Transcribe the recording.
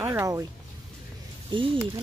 Có rồi. Ý.